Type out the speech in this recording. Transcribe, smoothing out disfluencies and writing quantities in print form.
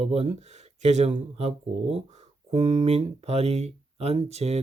개정하고 국민 발의안.